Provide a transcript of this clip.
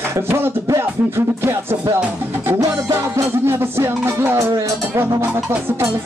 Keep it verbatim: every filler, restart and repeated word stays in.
And follow the path through the gates of hell. What about those who never seen the glory? The one of us.